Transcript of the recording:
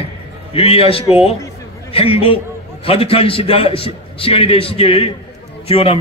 유의하시고 행복 가득한 시간이 되시길 기원합니다.